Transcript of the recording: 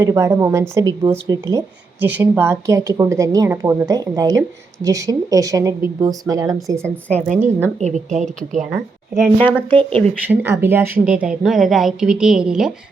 ഒരുപാട് moments big boss വീട്ടിൽ ജിഷിൻ ബാക്കിയാക്കിക്കൊണ്ട് തന്നെയാണ് പോകുന്നത്. എന്തായാലും Jishin Asianet big boss Malayalam season 7-ൽ നിന്നും എവിക്റ്റ് ആയിരിക്കുകയാണ്. രണ്ടാമത്തെ എവിക്ഷൻ അഭിലാഷിന്റേതായിരുന്നു. അതായത് ആക്ടിവിറ്റി ഏരിയയിൽ.